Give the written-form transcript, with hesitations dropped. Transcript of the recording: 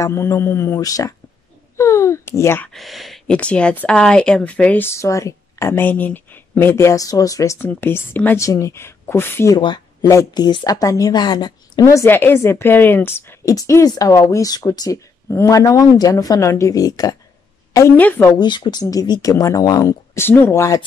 Muno mumusha. Yeah, it hurts. I am very sorry, amainini. May their souls rest in peace. Imagine kufirwa like this apa nevana. Unoziva, as a parent, it is our wish kuti mwana wangu ndianofanira kundiviga. I never wish kuti ndivige mwana wangu. Zvinorwadza.